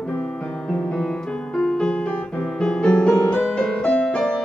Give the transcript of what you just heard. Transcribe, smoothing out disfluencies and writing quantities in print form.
(no speech)